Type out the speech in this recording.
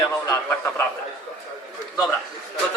Ja mam lat, tak naprawdę. Dobra, to.